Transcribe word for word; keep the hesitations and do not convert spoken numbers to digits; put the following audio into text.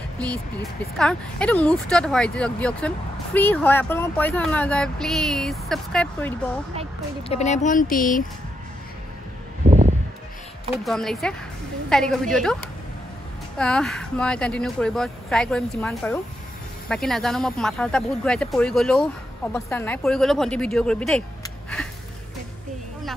Please, please, please, কাৰণ এইটো মুফ্তত হয়, দিয়ক দিয়কচোন, ফ্ৰী হয়, আপোনালোকৰ পইচা নাযায়। প্লিজ ছাবস্ক্ৰাইব কৰি দিব। লাইক কৰি দিব। এইপিনে ভণ্টি, বহুত গৰম লাগিছে। চাই থাকিব ভিডিঅ'টো, মই কণ্টিনিউ কৰিব ট্ৰাই কৰিম যিমান পাৰোঁ। বাকী নাজানো, মই মাথা চাথা বহুত ঘূৰাইছে, পৰি গ'লেও অৱস্থা নাই। পৰি গ'লেও ভণ্টি ভিডিঅ' কৰিবি দেই।